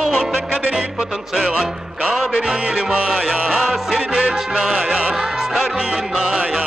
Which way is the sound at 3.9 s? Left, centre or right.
Right.